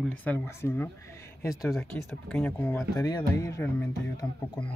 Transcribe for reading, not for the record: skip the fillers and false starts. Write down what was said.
Algo así, ¿no? Esto de aquí, esta pequeña como batería de ahí, realmente yo tampoco no.